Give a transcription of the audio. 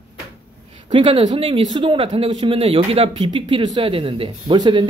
그러니까는 선생님이 수동으로 나타내고 싶으면은 여기다 be pp를 써야 되는데 뭘 써야 되는데?